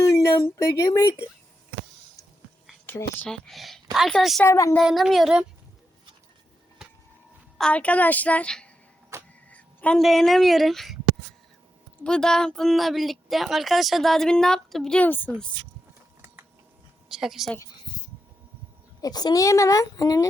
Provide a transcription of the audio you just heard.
Lan pezevenk. Arkadaşlar. Arkadaşlar, ben dayanamıyorum. Arkadaşlar. Ben dayanamıyorum. Bu da bununla birlikte. Arkadaşlar, daha demin ne yaptı biliyor musunuz? Şaka şaka. Hepsini yeme lan. Anneni.